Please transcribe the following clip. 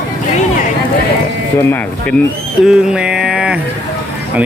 ส่วนมากเป็นอึ่งแน่